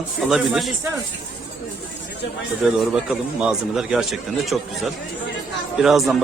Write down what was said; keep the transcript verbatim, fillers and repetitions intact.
Alabilir. Şuraya doğru bakalım. Malzemeler gerçekten de çok güzel. Birazdan.